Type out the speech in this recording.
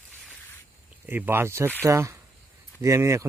এই বাঁশঝাড়টা দিয়ে আমি এখন।